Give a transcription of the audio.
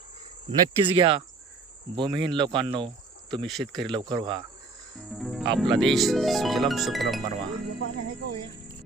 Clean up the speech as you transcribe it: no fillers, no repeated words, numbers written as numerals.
नक्कीच घ्या. भूमिहीन लोकांनो, तुम्ही शेतकरी लवकर व्हा. आपला देश सुजलाम सुफलाम बनवा. पाणी आहे का हो?